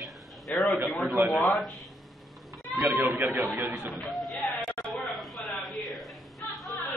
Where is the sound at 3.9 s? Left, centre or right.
Centre.